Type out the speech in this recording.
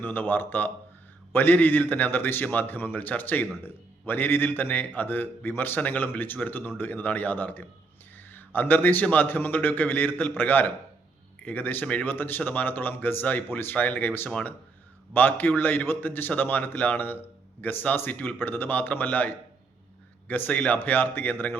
എന്ന വാർത്ത വലിയ രീതിയിൽ തന്നെ അന്തർദേശീയ മാധ്യമങ്ങൾ ചർച്ച ചെയ്യുന്നുണ്ട്. വലിയ രീതിയിൽ തന്നെ അത് വിമർശനങ്ങളും വിളിച്ചു വരുത്തുന്നുണ്ട് എന്നതാണ് യാഥാർത്ഥ്യം. അന്തർദേശീയ മാധ്യമങ്ങളുടെയൊക്കെ വിലയിരുത്തൽ പ്രകാരം ഏകദേശം 75% ഗസ ഇപ്പോൾ ഇസ്രായേലിന്റെ കൈവശമാണ്. ബാക്കിയുള്ള 25%-ലാണ് ഗസ സിറ്റി ഉൾപ്പെടുന്നത്. മാത്രമല്ല, ഗസയിലെ അഭയാർത്ഥി കേന്ദ്രങ്ങൾ.